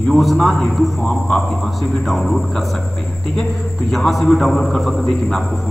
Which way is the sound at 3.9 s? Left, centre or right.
Centre.